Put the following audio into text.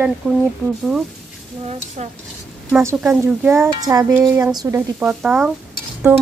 Dan kunyit bubuk. Masukkan juga cabai yang sudah dipotong.